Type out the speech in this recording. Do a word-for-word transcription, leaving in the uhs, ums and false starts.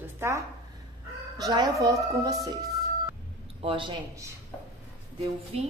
Tá? Já eu volto com vocês. Ó, gente, deu vinte.